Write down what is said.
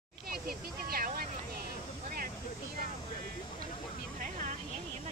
即係前邊都有啊，姐姐，我哋行前邊啦，好嘛？前面睇下，顯顯。